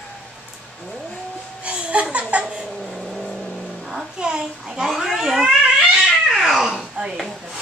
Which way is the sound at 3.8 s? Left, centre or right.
Centre.